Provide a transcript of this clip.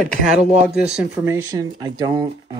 I'd catalog this information. I don't.